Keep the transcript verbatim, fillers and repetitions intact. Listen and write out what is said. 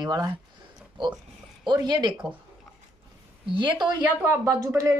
वाला है। और, और ये देखो, ये तो या तो आप बाजू पे ले।